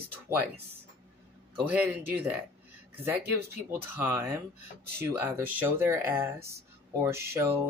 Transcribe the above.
Twice. Go ahead and do that, because that gives people time to either show their ass or show